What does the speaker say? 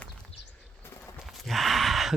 야.